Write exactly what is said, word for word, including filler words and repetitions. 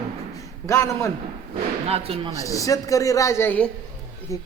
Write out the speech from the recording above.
गाणं म्हण. नाचून म्हणायचं. शेतकरी राजा हे. हे.